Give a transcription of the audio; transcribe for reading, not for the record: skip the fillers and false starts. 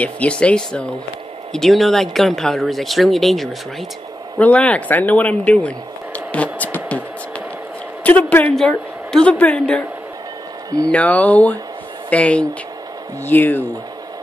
If you say so. You do know that gunpowder is extremely dangerous, right? Relax, I know what I'm doing. To the bender! To the bender! No, thank you.